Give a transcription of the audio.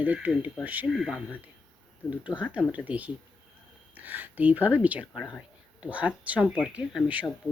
20% বাম হাতে। তো দুটো হাত আমরা দেখি। তো এইভাবে বিচার করা হয়। তো হাত সম্পর্কে আমি সব।